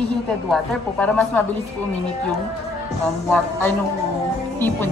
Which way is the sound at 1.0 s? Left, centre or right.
Centre.